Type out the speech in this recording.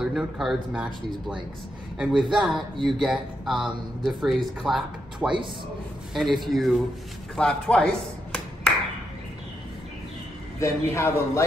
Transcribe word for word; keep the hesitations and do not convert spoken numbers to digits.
Note cards match these blanks. And with that, you get um, the phrase clap twice. And if you clap twice, then we have a light.